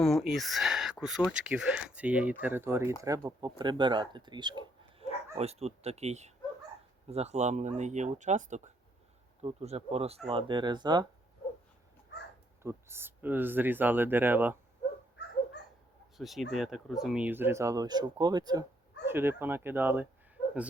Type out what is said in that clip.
Із кусочків цієї території треба поприбирати трішки. Ось тут такий захламлений є участок. Тут уже поросла дереза. Тут зрізали дерева. Сусіди, я так розумію, зрізали ось шовковицю, сюди понакидали.